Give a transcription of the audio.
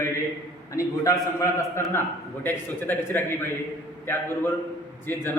पाहिजे आणि गोठा सांभाळत असताना गोठ्याची स्वच्छता कशी राखली पाहिजे, त्याचबरोबर जे जनावर.